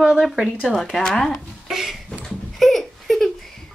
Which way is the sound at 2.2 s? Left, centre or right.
Centre.